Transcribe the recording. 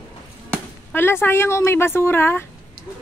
Wala, sayang oh, may basura.